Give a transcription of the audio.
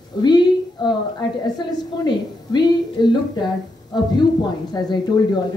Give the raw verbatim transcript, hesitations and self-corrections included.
We uh, at S L S Pune, we looked at a few points, as I told you already.